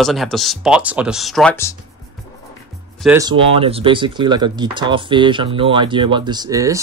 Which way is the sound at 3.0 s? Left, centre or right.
Centre.